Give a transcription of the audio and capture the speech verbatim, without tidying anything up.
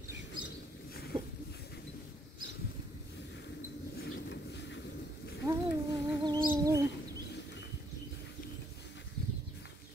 Halo.